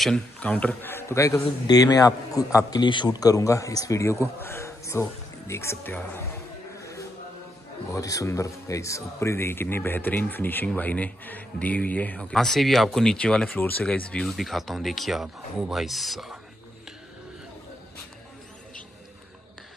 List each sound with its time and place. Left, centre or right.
0.4 s speech: left
0.8 s a man's voice: left
5.9 s speech: left
6.8 s music: left
7.9 s a man's voice: left
12.3 s speech: centre
13.5 s speech: left
13.8 s speech: centre
14.2 s speech: centre